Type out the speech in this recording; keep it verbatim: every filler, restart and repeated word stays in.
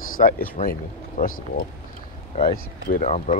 It's raining, first of all. All right, she prepared the umbrella.